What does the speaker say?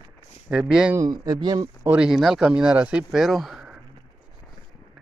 Es bien original caminar así, pero